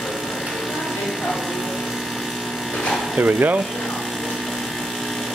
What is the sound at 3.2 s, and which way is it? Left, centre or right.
Speech, right.